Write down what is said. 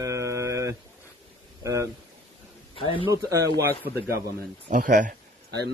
I am not work for the government. Okay. I am.